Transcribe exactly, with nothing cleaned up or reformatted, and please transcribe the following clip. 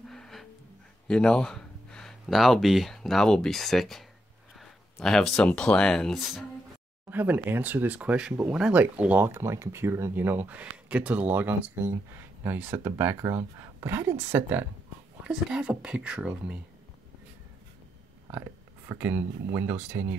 You know, that'll be, that will be sick. I have some plans. I don't have an answer to this question, but when I like lock my computer and, you know, get to the log on screen, you know, you set the background, but I didn't set that. Why does it have a picture of me? I freaking Windows ten, you.